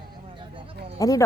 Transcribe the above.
อันนี้